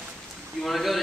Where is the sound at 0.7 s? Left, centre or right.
Centre.